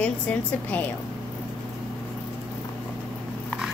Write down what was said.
10 cents a pail.